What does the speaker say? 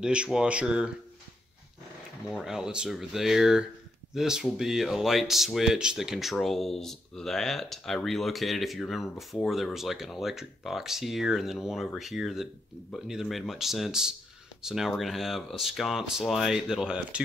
Dishwasher, more outlets over there. This will be a light switch that controls that. I relocated, if you remember before, there was like an electric box here and then one over here that but neither made much sense. So now we're gonna have a sconce light that'll have two